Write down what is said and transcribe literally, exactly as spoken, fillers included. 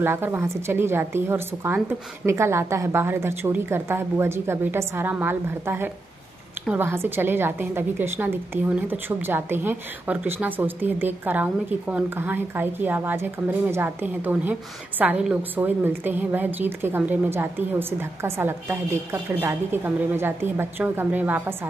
बुलाकर वहाँ से चली जाती है और सुकांत निकल आता है बाहर, इधर चोरी करता है बुआ जी का बेटा, सारा माल भरता है और वहाँ से चले जाते हैं। तभी कृष्णा दिखती है उन्हें तो छुप जाते हैं और कृष्णा सोचती है देख कर आऊँ मैं कि कौन कहाँ है, काय की आवाज़ है। कमरे में जाते हैं तो उन्हें सारे लोग सोए मिलते हैं। वह जीत के कमरे में जाती है, उसे धक्का सा लगता है देखकर, फिर दादी के कमरे में जाती है, बच्चों के कमरे में वापस।